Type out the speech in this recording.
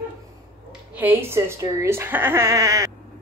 Hey, sisters.